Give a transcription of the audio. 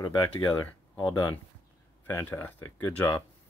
Put it back together. All done. Fantastic. Good job.